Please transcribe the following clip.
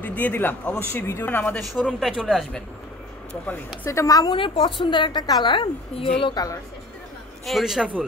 দিয়ে দিলাম। অবশ্যই ভিডিও আমাদের শোরুমটায় চলে আসবেন। সেটা মামুনের পছন্দের একটা colour, yellow colour, সরিষা ফুল।